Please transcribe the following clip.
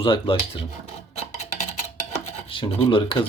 Uzaklaştırın. Şimdi buraları kazı.